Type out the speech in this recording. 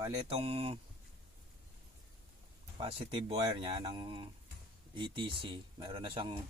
Bale itong positive wire niya ng ETC, meron na siyang